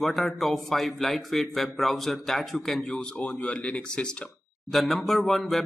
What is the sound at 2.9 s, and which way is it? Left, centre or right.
Speech, left.